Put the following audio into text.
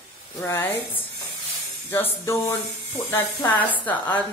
Right? Just don't put that plaster on.